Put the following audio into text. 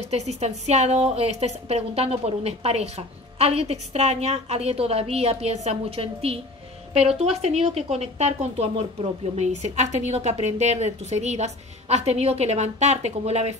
Estés distanciado, estés preguntando por una expareja. Alguien te extraña, alguien todavía piensa mucho en ti, pero tú has tenido que conectar con tu amor propio, me dicen. Has tenido que aprender de tus heridas, has tenido que levantarte como el ave.